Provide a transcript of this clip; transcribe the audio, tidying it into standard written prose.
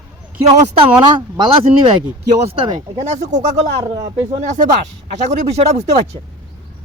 কি অবস্থা মনা, বালা আছেন ভাই? কি অবস্থা ভাই? এখানে আছে কোকা কোলা আর পেছনে আছে বাঁশ। আশা করি বিষয়টা বুঝতে পারছেন।